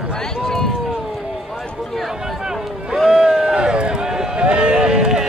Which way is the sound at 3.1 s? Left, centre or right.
Centre.